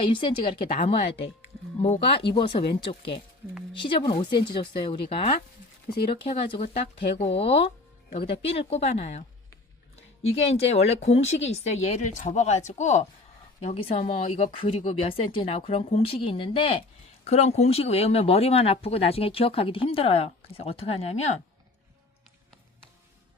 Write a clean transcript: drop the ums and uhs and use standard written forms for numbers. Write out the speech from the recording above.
1cm가 이렇게 남아야 돼. 뭐가 입어서 왼쪽 게. 시접은 5cm 줬어요, 우리가. 그래서 이렇게 해가지고 딱 대고 여기다 핀을 꼽아놔요. 이게 이제 원래 공식이 있어요. 얘를 접어가지고 여기서 뭐 이거 그리고 몇 cm 나오고 그런 공식이 있는데 그런 공식을 외우면 머리만 아프고 나중에 기억하기도 힘들어요. 그래서 어떻게 하냐면.